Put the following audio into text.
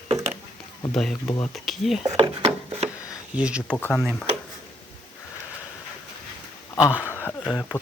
Вода як була, так і є. Їжджу поки ним.